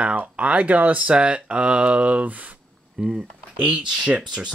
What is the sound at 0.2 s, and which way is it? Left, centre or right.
Speech, right.